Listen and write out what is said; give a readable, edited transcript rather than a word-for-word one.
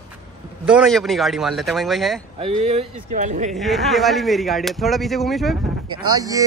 दोनों ही अपनी गाड़ी मान लेते हैं। भाई है इसके वाली ये वाली मेरी गाड़ी है। थोड़ा पीछे घूमिए शोएब। ये।